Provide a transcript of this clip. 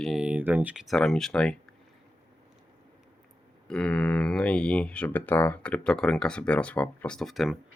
Doniczki ceramicznej. No i żeby ta kryptokorynka sobie rosła po prostu w tym.